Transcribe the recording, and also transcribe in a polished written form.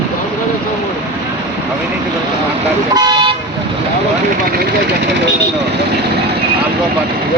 అవినీతి గురించి మాట్లాడితే నాలుగో పార్టీ.